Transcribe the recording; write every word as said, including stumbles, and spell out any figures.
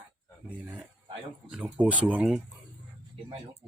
นี่นะ สายหลวงปู่ หลวงปู่สวง เห็นไหมหลวงปู่